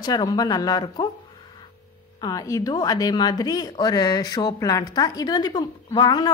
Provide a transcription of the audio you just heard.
ரொம்ப நல்லாயிருக்கும். இதுவும் அதே மாதிரி ஒரு ஷோ பிளான்ட் தான். இது வந்து இப்போ வாங்கின.